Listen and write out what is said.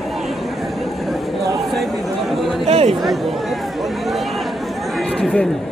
Stephen.